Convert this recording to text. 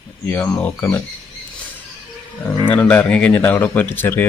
ഞാൻ നോക്കണത്. അങ്ങനെ ഇറങ്ങിക്കഴിഞ്ഞിട്ട് അവിടെ പോയിട്ട് ചെറിയ.